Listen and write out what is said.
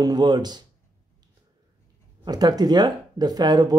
Words. ಅರ್ಥ ಆಗ್ತಿದೆಯಾ? The